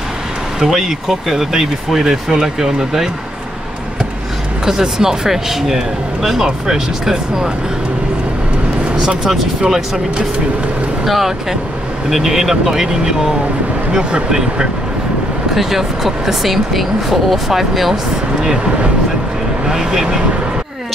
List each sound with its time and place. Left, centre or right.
0.6 s speech: centre
4.6 s speech: centre
9.2 s speech: centre
11.1 s speech: centre
13.9 s speech: centre
15.5 s speech: centre
18.4 s speech: centre
19.7 s speech: centre